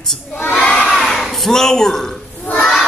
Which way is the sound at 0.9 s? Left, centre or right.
Centre.